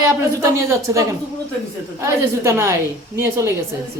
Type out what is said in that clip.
আপনার জুতা নিয়ে যাচ্ছে দেখেন, এই যে জুতা নাই, নিয়ে চলে গেছে।